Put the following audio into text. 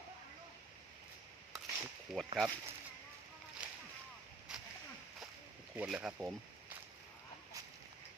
ทุกขวดครับ ทุกขวดเลยครับผม